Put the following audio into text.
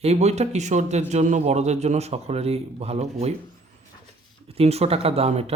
এই বইটা কিশোরদের জন্য, বড়দের জন্য, সকলেরই ভালো বই। 300 টাকা দাম এটা।